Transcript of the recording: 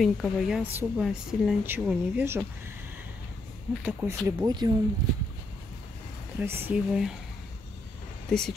Новенького я особо сильно ничего не вижу. Вот такой флебодиум красивый.